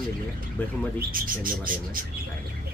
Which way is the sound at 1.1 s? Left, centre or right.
Right.